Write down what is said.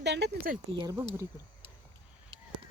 दंडात चालती यार, बघ बरं इकडं.